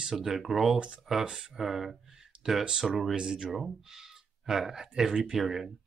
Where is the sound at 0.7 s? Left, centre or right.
Right.